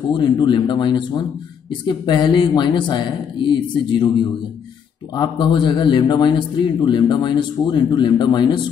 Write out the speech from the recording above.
4 into lambda minus 1, इसके पहले एक माइनस आया है, ये इससे जीरो भी हो गया, तो आपका हो जाएगा lambda minus 3 into lambda minus 4 into lambda minus।